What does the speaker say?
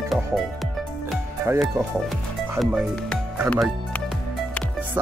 個蠔，睇一個蠔係咪？